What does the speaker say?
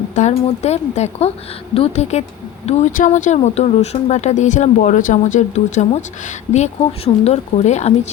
তার মধ্যে দেখো 2 থেকে 2 চামচের মতন রসুন বাটা দিয়েছিলাম, বড় চামচের 2 চামচ দিয়ে খুব সুন্দর করে আমি।